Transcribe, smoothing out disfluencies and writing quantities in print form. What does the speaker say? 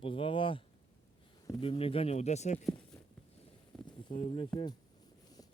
Podwała. By mnie ganiał desek. W całym lesie.